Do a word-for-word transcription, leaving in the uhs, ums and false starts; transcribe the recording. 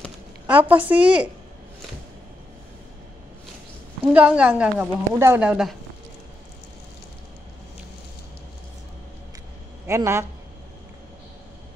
Apa sih? Enggak, enggak, enggak, enggak bohong. Udah, udah, udah. Enak.